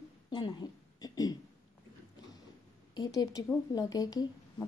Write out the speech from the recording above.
ନା ନାହିଁ। ଏହି ଟିପ୍ଟିକୁ ଲଗେଇକି।